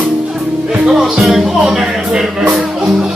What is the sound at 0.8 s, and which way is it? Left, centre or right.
Speech, centre.